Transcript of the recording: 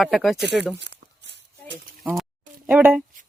പാട്ടൊക്കെ വെച്ചിട്ട് ഇടും. എവിടെ?